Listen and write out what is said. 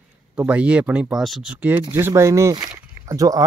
तो भाई ये अपनी पास हो चुकी है। जिस भाई ने जो।